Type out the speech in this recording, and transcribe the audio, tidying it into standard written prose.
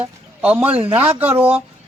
અમલ ના કરો.